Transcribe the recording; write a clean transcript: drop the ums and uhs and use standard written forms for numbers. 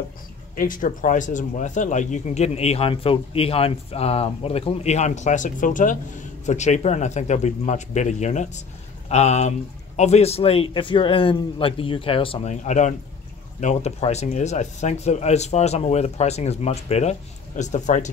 Extra price isn't worth it. Like, you can get an Eheim, what do they call them? Eheim Classic filter for cheaper, and I think they'll be much better units. Obviously, if you're in like the UK or something, I don't know what the pricing is. I think that as far as I'm aware, the pricing is much better. It's the freight to